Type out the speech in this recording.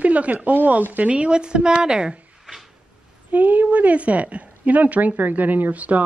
You're looking old, Finny. What's the matter? Hey, what is it? You don't drink very good in your stall.